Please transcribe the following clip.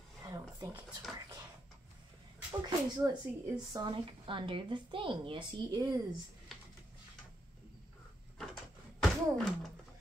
I don't think it's working. Okay, so let's see. Is Sonic under the thing? Yes, he is. Boom.